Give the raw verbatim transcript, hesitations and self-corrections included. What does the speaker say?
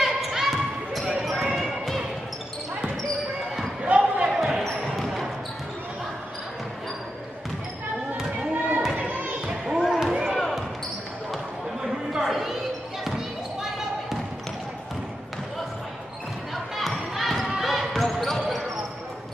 Get over there, Brady.